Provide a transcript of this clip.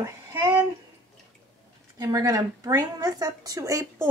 Ahead and we're going to bring this up to a boil.